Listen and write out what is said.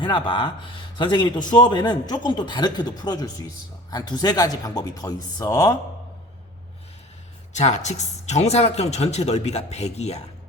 해놔봐. 선생님이 또 수업에는 조금 또 다르게도 풀어줄 수 있어. 한 두세 가지 방법이 더 있어. 자, 정사각형 전체 넓이가 100이야.